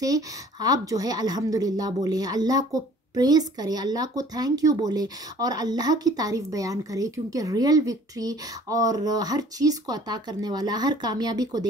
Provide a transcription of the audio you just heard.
आप जो है अल्हम्दुलिल्लाह बोले, अल्लाह को प्रेज़ करें, अल्लाह को thank you बोले और अल्लाह की तारीफ़ बयान करें, क्योंकि रियल विक्ट्री और हर चीज़ को अता करने वाला, हर कामयाबी को।